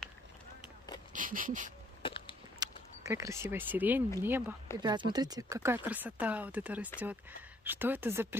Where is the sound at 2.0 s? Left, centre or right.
Centre.